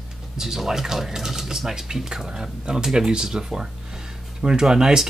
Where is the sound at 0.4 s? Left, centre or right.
Centre.